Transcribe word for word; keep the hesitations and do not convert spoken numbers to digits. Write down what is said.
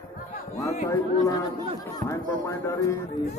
Menguasai bola pemain-pemain dari.